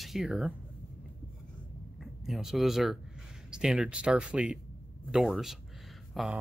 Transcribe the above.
Here, you know, so those are standard Starfleet doors.